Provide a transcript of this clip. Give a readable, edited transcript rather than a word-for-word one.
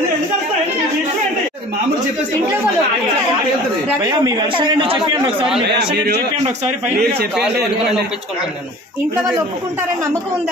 మామూలు చెప్పేస్తే ఇంట్లో వాళ్ళు ఒప్పుకుంటారా? భయ్యా, మీ వెర్షన్ ఏంటో చెప్పండి ఒకసారి, మీ వెర్షన్ ఏంటో చెప్పండి ఒకసారి ఫైనల్ గా. చెప్పండి, ఒప్పించుకుంటాను నేను. ఇంట్లో వాళ్ళు ఒప్పుకుంటారని నమ్మకం ఉందా?